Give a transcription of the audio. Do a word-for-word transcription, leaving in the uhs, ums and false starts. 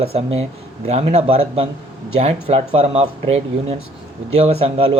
సమ్మె, గ్రామీణ భారత్ బంద్, Joint Platform of Trade Unions, ఉద్యోగ సంఘాలు.